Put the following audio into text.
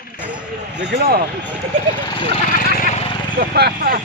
ଦେଖିଲ?